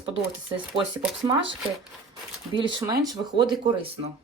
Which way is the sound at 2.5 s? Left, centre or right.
Centre.